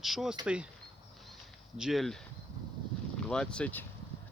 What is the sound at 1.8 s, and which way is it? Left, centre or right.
Speech, centre.